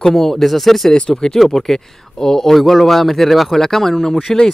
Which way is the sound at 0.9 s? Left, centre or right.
Centre.